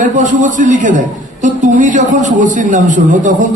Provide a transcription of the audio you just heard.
এরপর শুভশ্রী লিখে দেয়। তো তুমি যখন শুভশ্রীর নাম শোনো তখন।